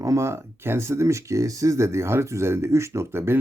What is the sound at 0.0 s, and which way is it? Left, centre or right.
Speech, right.